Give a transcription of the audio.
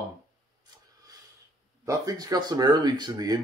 That thing's got some air leaks in the